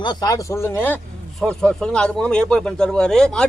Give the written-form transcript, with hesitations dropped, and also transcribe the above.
Sir சொல்லுங்க, சொல்லுங்க, அது மூலமாக ஏற்பாடு பண்ணி தருவார்.